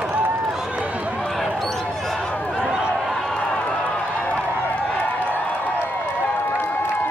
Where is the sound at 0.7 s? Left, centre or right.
Right.